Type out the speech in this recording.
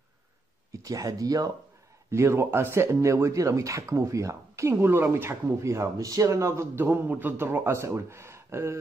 اتحادية لرؤساء النوادي راهم يتحكموا فيها. كي نقولوا راهم يتحكموا فيها ماشي رانا ضدهم وضد الرؤساء.